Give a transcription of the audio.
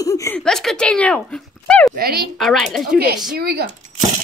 Let's continue. Ready? All right, let's do this. Here we go.